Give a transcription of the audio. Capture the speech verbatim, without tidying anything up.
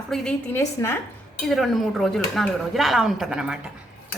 అప్పుడు ఇది తినేసిన ఇది రెండు మూడు రోజులు నాలుగు రోజులు అలా ఉంటుంది అన్నమాట.